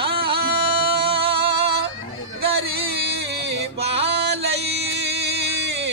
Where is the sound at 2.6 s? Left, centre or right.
Right.